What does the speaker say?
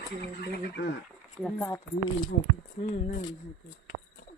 तुला का आता नवीन आहे ते. नवीन आहे ते.